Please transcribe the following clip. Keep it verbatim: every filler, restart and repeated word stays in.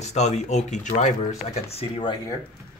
Install the Aukey drivers. I got the C D right here.